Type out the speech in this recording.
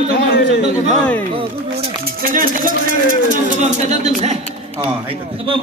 Hei ta.